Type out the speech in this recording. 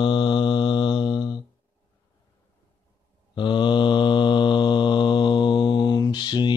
Om Shri.